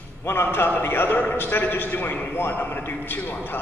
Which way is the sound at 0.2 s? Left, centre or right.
Left.